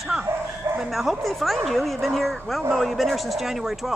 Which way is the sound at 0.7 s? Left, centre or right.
Centre.